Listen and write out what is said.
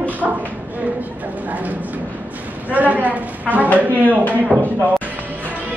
그러려면 다 같이 갈게요. 혹시 나와.